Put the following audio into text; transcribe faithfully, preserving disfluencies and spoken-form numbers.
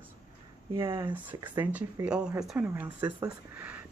Yes, extension free. Oh, her turn around, sis. Let's.